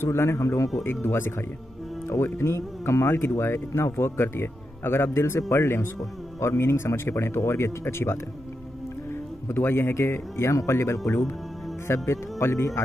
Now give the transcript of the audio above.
रसूलुल्लाह ने हम लोगों को एक दुआ सिखाई है और वो इतनी कमाल की दुआ है, इतना वर्क करती है। अगर आप दिल से पढ़ लें उसको और मीनिंग समझ के पढ़ें तो और भी अच्छी बात है। वो दुआ यह है कि या मुक़ल्लिबल क़ुलूब सब्बित क़ल्बी।